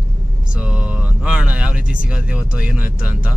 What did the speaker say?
So ನೋಡೋಣ ಯಾವ ರೀತಿ ಸಿಗೋದು ಇವತ್ತು, ಏನು ಎತ್ತು ಅಂತ.